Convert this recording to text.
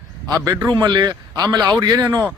ಆ ಬೆಡ್ರೂಮ್ ಅಲ್ಲಿ. ಆಮೇಲೆ ಅವ್ರು ಏನೇನೋ.